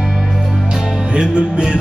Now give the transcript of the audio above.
In the middle.